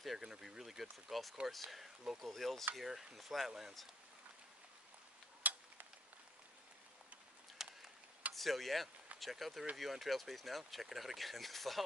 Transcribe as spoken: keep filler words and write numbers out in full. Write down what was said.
They're gonna be really good for golf course, local hills here in the flatlands. So yeah, check out the review on TrailSpace now. Check it out again in the fall.